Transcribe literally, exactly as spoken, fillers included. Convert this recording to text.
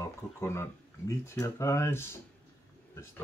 Our coconut meat here, guys. It's the